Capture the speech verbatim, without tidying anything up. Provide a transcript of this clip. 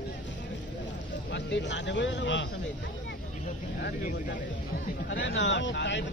अरे ना।